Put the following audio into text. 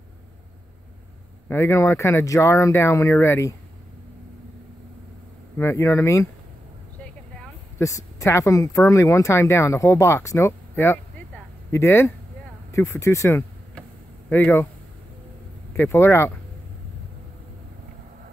Now you're going to want to kind of jar them down when you're ready. You know what I mean? Shake them down. Just tap them firmly one time down, the whole box. Nope. Yep. I did that. You did? Yeah. Too soon. There you go. Okay, pull her out.